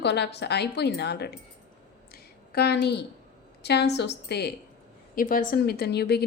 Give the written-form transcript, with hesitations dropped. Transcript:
Collapse అయిపోయింది already. కానీ chance వస్తే ఈ పర్సన్ మీతో న్యూ బిగినింగ్.